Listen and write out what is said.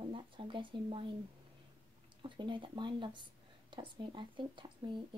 That, so I'm guessing mine, we know that mine loves Tatsumi. I think Tatsumi